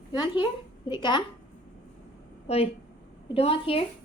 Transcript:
You want here? Hindi ka? Oy, you don't want here?